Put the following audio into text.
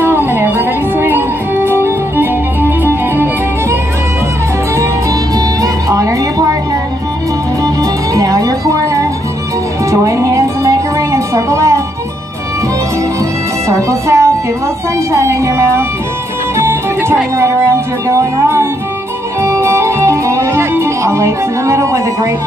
Home and everybody swing. Honor your partner. Now your corner. Join hands and make a ring and circle left. Circle south. Get a little sunshine in your mouth. Turn right around, you're going wrong. All eight to the middle with a great